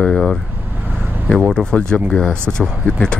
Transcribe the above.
यार ये वाटरफॉल जम गया है, सोचो इतनी ठंड।